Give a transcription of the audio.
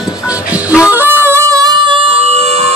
(no speech)